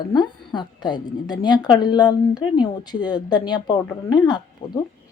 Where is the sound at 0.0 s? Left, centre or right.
Centre.